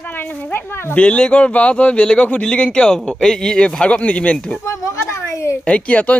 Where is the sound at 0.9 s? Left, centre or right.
Centre.